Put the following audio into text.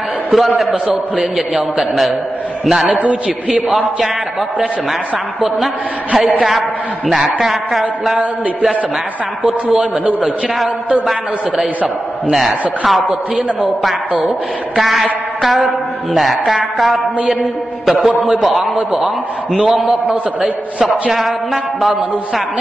គ្រាន់តែប្រសូតភ្លាម ញាតិញោមគិតមើលណា នេះគឺជាភាពអស្ចារ្យរបស់ព្រះសម្មាសម្ពុទ្ធណា។ ហើយការណាការកើតឡើងនៃព្រះសម្មាសម្ពុទ្ធធ្វើឲ្យមនុស្សដ៏ច្រើនទៅបាននៅសេចក្តីសុខណា។ សុខោពុទ្ធានមោបាតោ ការកើតណា ការកើតមានព្រះពុទ្ធមួយព្រះអង្គមួយព្រះអង្គនាំមកនៅសេចក្តីសុខច្រើនណាស់ដល់មនុស្សសត្វ។